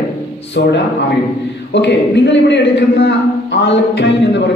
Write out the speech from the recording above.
Soda amide. Okay, നിങ്ങൾ ഇവിടെ എടുക്കുന്ന ആൽക്കൈൻ എന്ന് പറയുന്നത്.